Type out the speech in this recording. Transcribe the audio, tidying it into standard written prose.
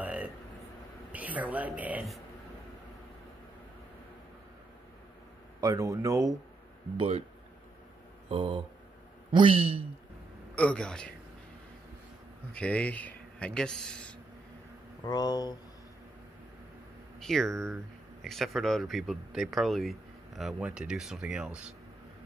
Pay for what, man? I don't know, but, we. Oh god. Okay, I guess we're all here, except for the other people. They probably went to do something else.